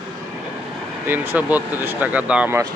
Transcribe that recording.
332 টাকা দাম আসছে।